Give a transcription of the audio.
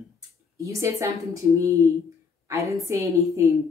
You said something to me, I didn't say anything.